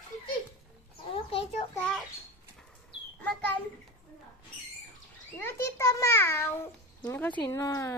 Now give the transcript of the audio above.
Oke, juga makan. Lu tidak mau. Ini kasih no.